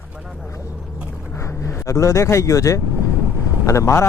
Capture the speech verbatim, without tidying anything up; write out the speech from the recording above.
ઢગલો દેખાઈ ગયો છે અને મારા.